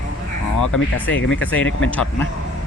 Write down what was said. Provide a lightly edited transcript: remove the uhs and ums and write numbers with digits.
อ๋อกามิกาเซ่กามิกาเซ่นี่ก็เป็นช็อตนะ